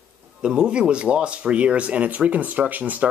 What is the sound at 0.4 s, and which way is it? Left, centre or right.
Speech, centre.